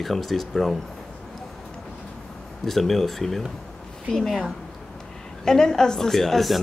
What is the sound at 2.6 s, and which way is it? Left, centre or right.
A woman's voice, centre.